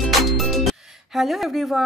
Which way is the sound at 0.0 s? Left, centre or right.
Centre.